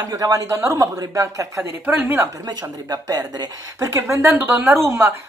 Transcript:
Cavani-Donnarumma potrebbe anche accadere, però il Milan per me ci andrebbe a perdere, perché vendendo Donnarumma